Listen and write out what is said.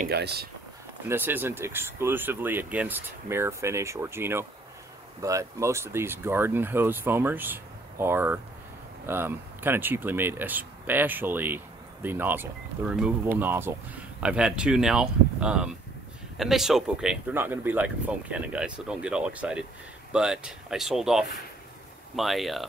Guys, and this isn't exclusively against Mirror Finish or Gino, but most of these garden hose foamers are kind of cheaply made, especially the nozzle, the removable nozzle. I've had two now, and they soap okay. They're not going to be like a foam cannon, guys, so don't get all excited. But I sold off my